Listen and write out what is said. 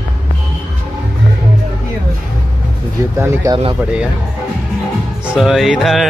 जूता निकालना पड़ेगा। सो इधर।